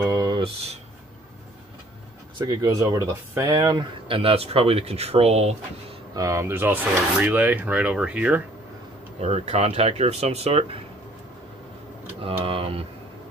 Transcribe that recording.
Looks like it goes over to the fan, and that's probably the control. There's also a relay right over here, or a contactor of some sort.